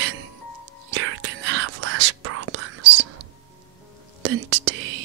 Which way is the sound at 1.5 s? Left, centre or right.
Right.